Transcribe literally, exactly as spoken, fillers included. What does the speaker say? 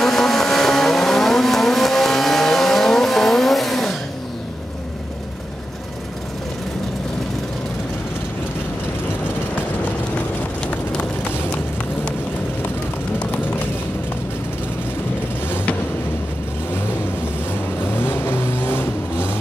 (no speech)